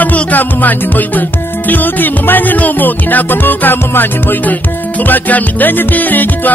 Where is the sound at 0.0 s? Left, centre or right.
Left.